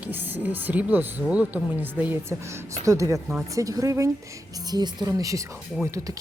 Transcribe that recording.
Срібло з золотом, мені здається, 119 гривень. З цієї сторони щось. Ой, тут такі.